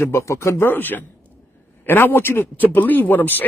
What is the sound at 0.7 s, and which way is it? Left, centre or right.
Speech, left.